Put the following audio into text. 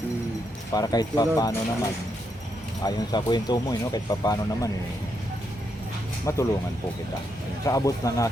Para kahit papaano naman, ayon sa kwento mo, kahit papaano naman, eh, matulungan po kita. Sa abot ng